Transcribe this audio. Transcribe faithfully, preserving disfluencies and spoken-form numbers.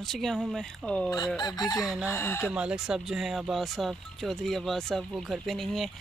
पहुँच गया हूँ मैं और अभी जो है ना इनके मालिक साहब जो हैं अब्बास साहब, चौधरी अब्बास साहब, वो घर पे नहीं है।